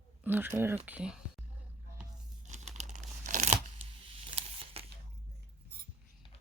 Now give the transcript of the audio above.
Narereki.